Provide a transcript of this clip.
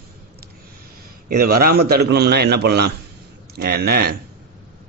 இதை வராமல் தடுக்கணும்னா என்ன பண்ணலாம்? என்ன?